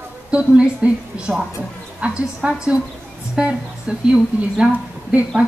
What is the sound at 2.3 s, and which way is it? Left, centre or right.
A woman's voice, centre.